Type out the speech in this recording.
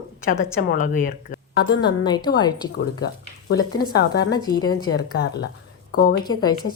ചതച്ച മുളക് ചേർക്കുക. അത് നന്നായിട്ട് വഴറ്റി കൊടുക്കുക. ഉലത്തിന് സാധാരണ ജീരകം ചേർക്കാറില്ല. കോവയ്ക്ക കഴിച്ചാൽ.